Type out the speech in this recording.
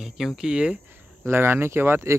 क्योंकि ये लगाने के बाद एक।